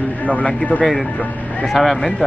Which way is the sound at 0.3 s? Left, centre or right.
Left.